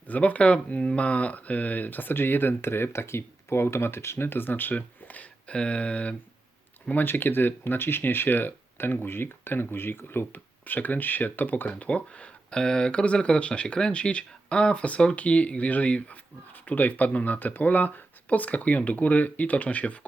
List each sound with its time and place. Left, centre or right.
0.1 s speech: left
7.0 s speech: left
11.8 s speech: left